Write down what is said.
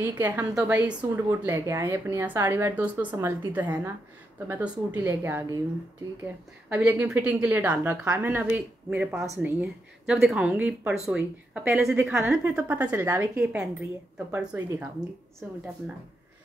ठीक है, हम तो भाई सूट वूट लेके आए हैं अपनी यहाँ, साड़ी वाड़ी दोस्तों संभलती तो है ना, तो मैं तो सूट ही लेके आ गई हूँ। ठीक है, अभी लेकिन फिटिंग के लिए डाल रखा है मैंने, अभी मेरे पास नहीं है, जब दिखाऊंगी परसों ही। अब पहले से दिखा देना फिर तो पता चल जाए कि ये पहन रही है, तो परसों ही दिखाऊंगी सूट अपना।